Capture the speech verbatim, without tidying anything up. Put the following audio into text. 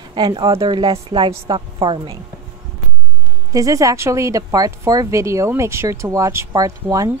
and odorless livestock farming. This is actually the part four video. Make sure to watch part one.